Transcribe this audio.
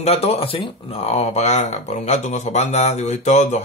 Un gato así, no vamos a pagar por un gato, un oso panda, dibujitos, 2